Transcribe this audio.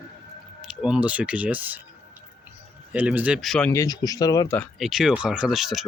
Onu da sökeceğiz. Elimizde hep şu an genç kuşlar var da eke yok arkadaşlar.